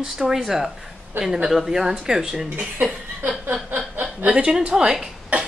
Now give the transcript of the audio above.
Stories up in the middle of the Atlantic Ocean with a gin and tonic.